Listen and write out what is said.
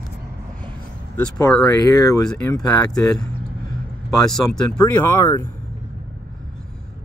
This part right here was impacted by something pretty hard.